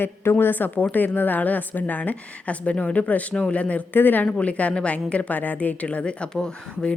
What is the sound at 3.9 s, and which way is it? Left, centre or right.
Speech, left.